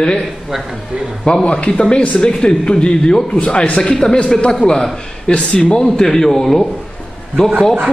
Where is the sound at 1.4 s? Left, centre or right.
Left.